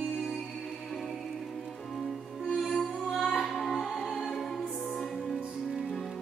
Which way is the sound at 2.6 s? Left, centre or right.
Centre.